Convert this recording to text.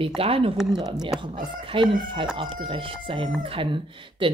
Vegane Hundeernährung auf keinen Fall artgerecht sein kann, denn